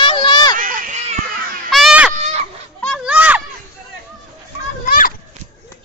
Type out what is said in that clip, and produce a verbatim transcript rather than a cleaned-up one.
আল্লাহ! আল্লাহ! আল্লাহ!